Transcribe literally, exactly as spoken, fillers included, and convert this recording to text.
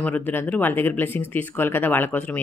వృద్ధులందరూ వాళ్ళ దగ్గర బ్లెస్సింగ్స్ తీసుకోవాలి కదా, వాళ్ళ కోసం.